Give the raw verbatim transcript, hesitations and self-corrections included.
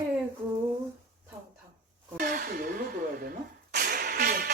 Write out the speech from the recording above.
구 탕탕. 할 때 열로 돌아야 되나?